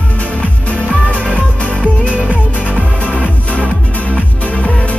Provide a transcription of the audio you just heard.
Álmok, fények.